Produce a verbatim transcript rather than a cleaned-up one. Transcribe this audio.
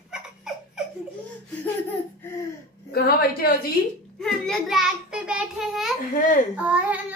कहाँ बैठे हो जी? हम लोग रैक पे बैठे हैं और हम।